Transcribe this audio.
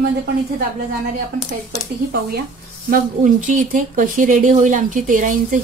मध्ये पण इथे दाबल्या जाणारी आपण साईड पट्टीही पाहूया. मग उंची इथे कशी रेडी होईल आमची 13 इंच.